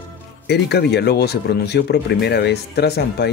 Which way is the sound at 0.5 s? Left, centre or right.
Left.